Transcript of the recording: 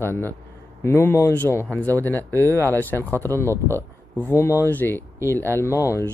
Nous mangeons، هنزود هنا e علشان خاطر النطق. Vous mangez، il elle mange.